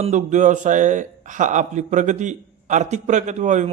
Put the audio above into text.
दुग्ध व्यवसाय हा आपली प्रगती, आर्थिक प्रगती व्हावी.